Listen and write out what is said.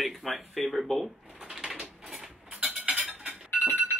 Take my favorite bowl.